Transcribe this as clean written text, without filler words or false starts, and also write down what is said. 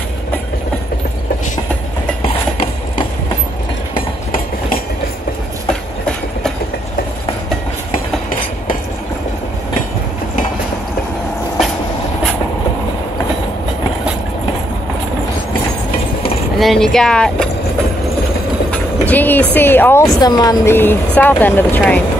And then you got GEC Alstom on the south end of the train.